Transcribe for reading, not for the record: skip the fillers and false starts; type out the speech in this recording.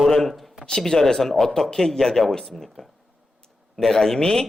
바울은 12절에서는 어떻게 이야기하고 있습니까? 내가 이미